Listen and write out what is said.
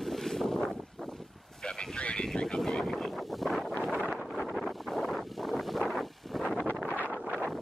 Copy 383, copy.